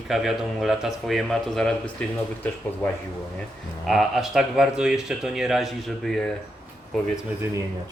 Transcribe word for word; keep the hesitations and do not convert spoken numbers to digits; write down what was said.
Wiadomo, lata swoje ma, to zaraz by z tych nowych też pozłaziło, nie? No. A aż tak bardzo jeszcze to nie razi, żeby je, powiedzmy, wymieniać.